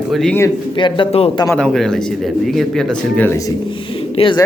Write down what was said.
ওই রিংয়ের পেয়ারটা তো তামা দাম করে লাইছি, দেন রিংয়ের পেয়ারটা সেল করে লাইছি, ঠিক আছে।